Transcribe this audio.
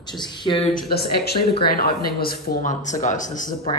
Which is huge. This actually, the grand opening was 4 months ago, so this is a brand